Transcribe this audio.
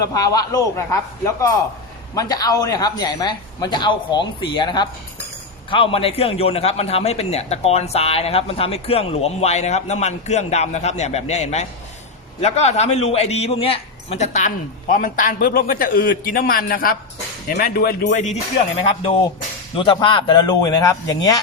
ภาวะโลกนะครับ แล้วก็มันจะเอาเนี่ยครับเนี่ยเห็นไหมมันจะเอาของเสียนะครับ เข้ามาในเครื่องยนต์นะครับ มันทำให้เป็นเนี่ยตะกอนทรายนะครับ มันทำให้เครื่องหลวมไวนะครับ น้ำมันเครื่องดำนะครับเนี่ยแบบเนี้ยเห็นไหม แล้วก็ทำให้รูไอดีพวกเนี้ยมันจะตัน พอมันตันปุ๊บรถก็จะอืดกินน้ำมันนะครับ เห็นไหมดูไอดีที่เครื่องเห็นไหมครับ ดูสภาพแต่ละรูเห็นไหมครับ อย่างเงี้ย